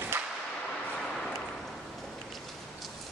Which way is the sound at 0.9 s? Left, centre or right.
Centre.